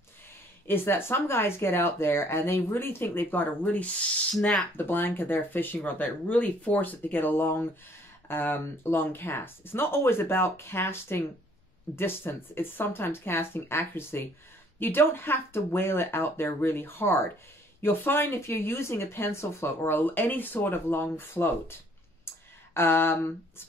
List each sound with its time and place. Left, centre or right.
0.7 s speech: left
4.3 s speech: centre
4.7 s speech: left
22.8 s speech: left